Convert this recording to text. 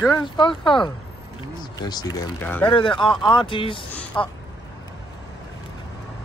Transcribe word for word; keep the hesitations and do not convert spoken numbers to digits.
Good as fuck, huh? Especially them down. Better than uh, aunties. Uh,